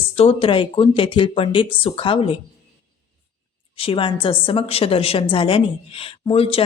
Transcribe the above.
स्तोत्र ऐकून तेथील पंडित सुखावले. शिवांचं समक्ष दर्शन झाल्याने मूळच्या.